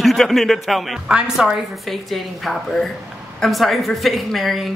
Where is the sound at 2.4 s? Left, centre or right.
Centre.